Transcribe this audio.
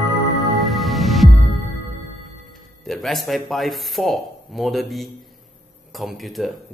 The Raspberry Pi 4 Model B computer.